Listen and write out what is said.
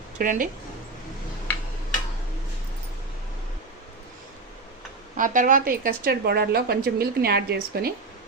చూడండి. ఆ తర్వాత ఈ కస్టర్డ్ పౌడర్లో కొంచెం మిల్క్ని యాడ్ చేసుకొని.